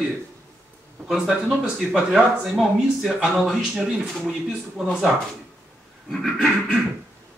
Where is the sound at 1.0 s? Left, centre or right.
Centre.